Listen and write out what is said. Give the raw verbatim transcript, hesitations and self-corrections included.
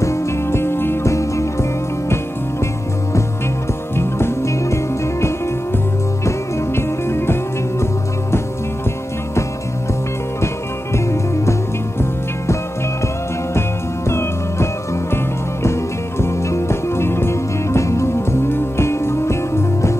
(no speech)